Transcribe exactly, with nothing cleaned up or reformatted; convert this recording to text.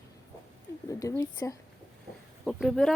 Буду дивитися, поприбираю.